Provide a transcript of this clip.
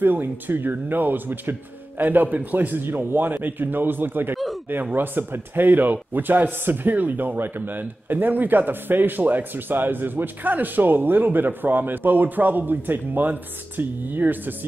Filling to your nose, which could end up in places you don't want it, make your nose look like a damn russet potato, which I severely don't recommend. And then we've got the facial exercises, which kind of show a little bit of promise, but would probably take months to years to see.